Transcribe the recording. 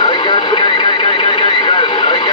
I got.